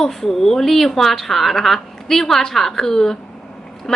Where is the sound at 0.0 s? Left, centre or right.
Centre.